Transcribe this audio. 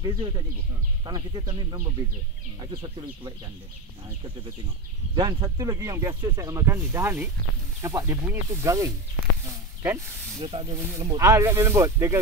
Beza tak cikgu? Tanah kita tanah memang berbeza. Itu satu lagi kebaikan dia. Kita boleh tengok. Dan satu lagi yang biasa saya amalkan ni, dahan ni, nampak dia bunyi tu garing. Kan? Dia tak ada bunyi lembut. Ah, dia tak ada lembut. Dia.